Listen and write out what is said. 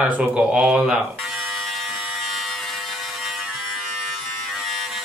Might as well go all out.